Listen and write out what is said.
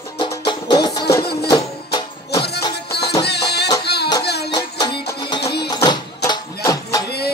ओ समन और रमता ने काजल टीकी।